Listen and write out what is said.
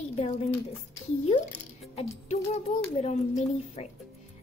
Building this cute, adorable little mini fridge.